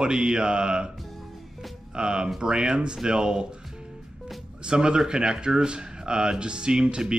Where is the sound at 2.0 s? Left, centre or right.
Right.